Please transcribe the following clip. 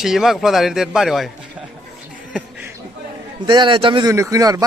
ဆံးမးကဖျီသးဒ်တဘၣ်ဒံးဘၣ်, နတဲယၤလဲၣ် ကၠီမ့ၢ်သူနဃုနီၤတဘၣ်.